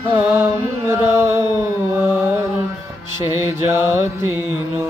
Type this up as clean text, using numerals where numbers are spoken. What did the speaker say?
আমরাও আর সে জাতি।